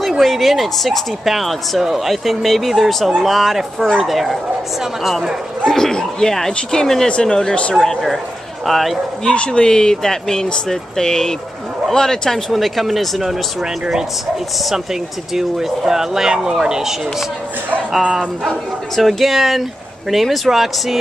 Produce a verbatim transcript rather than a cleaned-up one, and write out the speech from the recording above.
Only weighed in at sixty pounds, so I think maybe there's a lot of fur there. So much um, fur. Yeah, and she came in as an owner surrender. Uh, usually that means that they, a lot of times when they come in as an owner surrender, it's, it's something to do with uh, landlord issues. Um, so again, her name is Roxy.